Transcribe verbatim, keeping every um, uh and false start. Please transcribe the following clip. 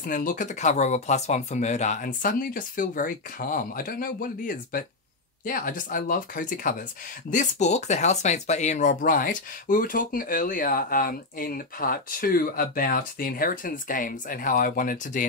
And then look at the cover of A Plus One for Murder and suddenly just feel very calm. I don't know what it is, but yeah, I just, I love cozy covers. This book, The Housemates by Ian Rob Wright, we were talking earlier um, in part two about the Inheritance Games and how I wanted to D